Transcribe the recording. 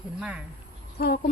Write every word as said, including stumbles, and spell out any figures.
ขึ้นมา พ่อก็